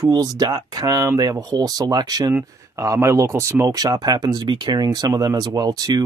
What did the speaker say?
Tools.com. They have a whole selection. My local smoke shop happens to be carrying some of them as well too.